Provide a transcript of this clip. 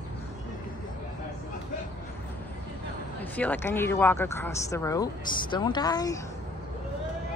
I feel like I need to walk across the ropes, don't I?